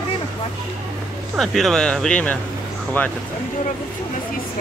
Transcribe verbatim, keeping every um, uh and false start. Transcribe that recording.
Время хватит. На первое время хватит. Помидоры, огурцы у нас есть.